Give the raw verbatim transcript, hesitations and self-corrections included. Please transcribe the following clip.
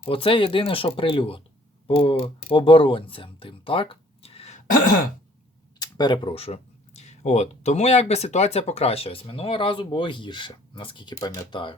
Оце єдине, що прильот по оборонцям тим, так? Перепрошую. От. Тому якби ситуація покращилась. Минулого разу було гірше, наскільки пам'ятаю.